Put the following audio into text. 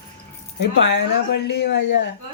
हे पायाला पडली माझ्या.